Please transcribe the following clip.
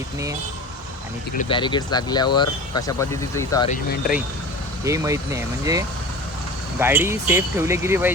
नाही आहे आणि तिकडे बॅरिगेट्स लागल्यावर कशा पद्धतीचं इथं अरेंजमेंट राहील हेही माहीत नाही आहे. म्हणजे गाडी सेफ ठेवली गेली पाहिजे.